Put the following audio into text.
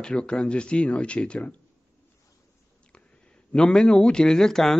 Clandestino, eccetera. Non meno utile del cane.